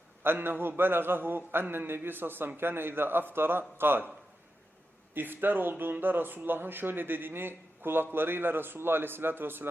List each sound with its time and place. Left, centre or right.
0.2 s speech: right
5.1 s speech: right